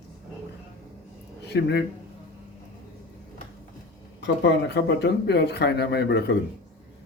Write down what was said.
Şimdi kapağını kapatalım, biraz kaynamaya bırakalım.